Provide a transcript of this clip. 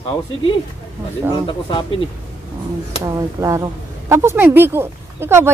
Oh, sige. Dali mo lang takusapin eh. Oh, saway, klaro. Tapos may biko. Ikaw ba?